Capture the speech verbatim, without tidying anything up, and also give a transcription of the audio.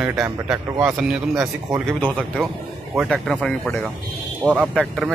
के टाइम पे। ट्रैक्टर को आसानी से तुम ऐसे खोल के भी धो सकते हो, कोई ट्रैक्टर में फर्क नहीं पड़ेगा। और अब ट्रैक्टर में।